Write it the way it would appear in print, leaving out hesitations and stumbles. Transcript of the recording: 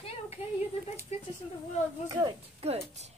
Okay, you're the best princess in the world. Good, good.